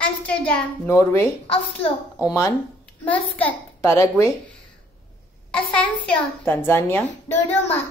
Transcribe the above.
Amsterdam. Norway. Oslo. Oman. Muscat. Paraguay. Asuncion. Tanzania. Dodoma.